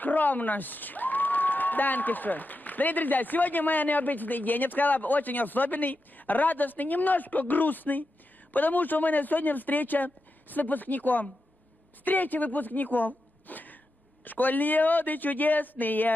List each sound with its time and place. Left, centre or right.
0.0 s a woman's voice: left